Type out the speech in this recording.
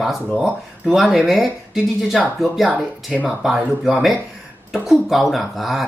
ဆိုတော့သူကလည်းပဲတိတိကျကျပြောပြတဲ့အထဲမှာပါတယ်လို့ပြောရမယ်။တခုကောင်းတာက